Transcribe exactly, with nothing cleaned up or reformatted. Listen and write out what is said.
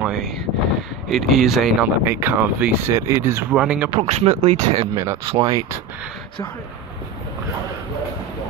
It is another eight car V set. It is running approximately ten minutes late. So.